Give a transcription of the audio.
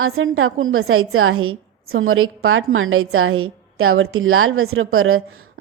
आसन टाकून बसायचं आहे. समोर एक पाट मांडायचा आहे. त्यावरती लाल वस्त्र.